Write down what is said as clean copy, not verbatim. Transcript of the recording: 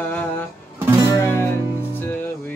Friends till we.